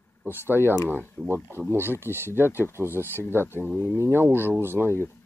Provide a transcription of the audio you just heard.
Постоянно. Вот мужики сидят, те, кто завсегда-то, меня уже узнают.